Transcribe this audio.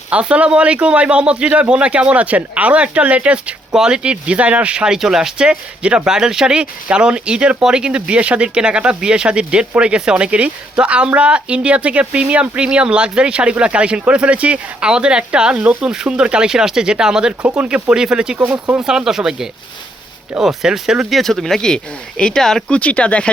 আসসালামু আলাইকুম, আমি মোহাম্মদ হৃদয়। বোনা কেমন আছেন? আরও একটা লেটেস্ট কোয়ালিটির ডিজাইনার শাড়ি চলে আসছে, যেটা ব্রাইডাল শাড়ি। কারণ ঈদের পরে কিন্তু বিয়ে শাদির কেনাকাটা, বিয়ে শাদির ডেট পড়ে গেছে অনেকেরই। তো আমরা ইন্ডিয়া থেকে premium premium luxury শাড়িগুলো কালেকশন করে ফেলেছি। আমাদের একটা নতুন সুন্দর কালেকশন আসছে, যেটা আমাদের খোকনকে পরিয়ে ফেলেছি। খোকন, খোকন সালাম তো সবাইকে। ও সেলুট দিয়েছো তুমি নাকি? এইটার কুচিটা দেখা।